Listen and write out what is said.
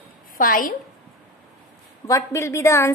5. What will be the answer?